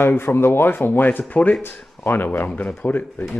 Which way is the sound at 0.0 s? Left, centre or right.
Left.